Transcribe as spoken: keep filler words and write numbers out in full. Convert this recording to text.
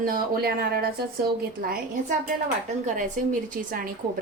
ओल्या नारळाचा चव घेतला आहे. ह्याचं आपल्याला वाटण करायचं आहे मिरचीचं आणि खोबऱ्याचं.